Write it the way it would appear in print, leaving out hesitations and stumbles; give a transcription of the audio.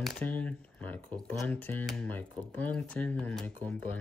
Bunting, Michael Bunting, Michael Bunting, and Michael Bunting.